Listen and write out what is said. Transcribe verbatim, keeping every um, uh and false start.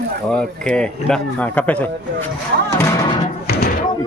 Okay, దా, ఆ, కప్పేసాయి.